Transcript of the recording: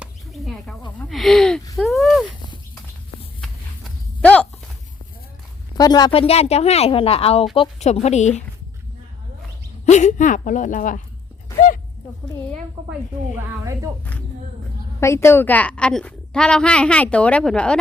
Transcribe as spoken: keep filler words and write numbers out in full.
ไงเขาออกมา ตุ เพิ่นว่าเพิ่นย่านเจ้าให้เพิ่นว่าเอากกชมพอดี หาบพอรถแล้วว่ะ จบพอดีก็ไปจูก็เอาได้จุ ไปตู้กะอันถ้าเราให้ให้โตได้เพิ่นว่าเออ